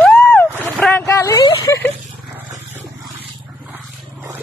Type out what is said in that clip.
Nyebrang kali.